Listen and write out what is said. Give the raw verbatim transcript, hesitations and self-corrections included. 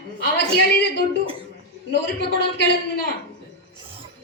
ಅವ ಕೇಳಿದ ದುಡ್ಡು ನೂರು ರೂಪಾಯಿ ಕೊಡು ಅಂತ ಕೇಳಿದ ನೀನು.